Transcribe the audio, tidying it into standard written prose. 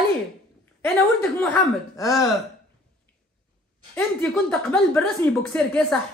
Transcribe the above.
علي، أنا ولدك محمد. انت كنت قبل بالرسمي boxeur كاسح.